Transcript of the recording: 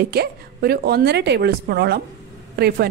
ഒരു 1.5 ടേബിൾ സ്പൂണോളം റീഫൈൻഡ്.